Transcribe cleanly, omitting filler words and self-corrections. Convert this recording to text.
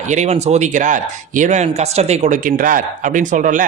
இறைவன் சோதிக்கிறார், இறைவன் கஷ்டத்தை கொடுக்கின்றார் அப்படின்னு சொல்றோம்ல.